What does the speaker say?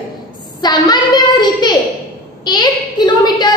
સામાન્ય રીતે 1 કિલોમીટર.